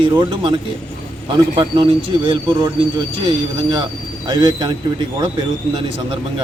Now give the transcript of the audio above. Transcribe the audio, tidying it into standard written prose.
ఈ రోడ్డు మనకి తణుకుపట్నం నుంచి వేల్పూర్ రోడ్డు నుంచి వచ్చి ఈ విధంగా హైవే కనెక్టివిటీ కూడా పెరుగుతుందని సందర్భంగా.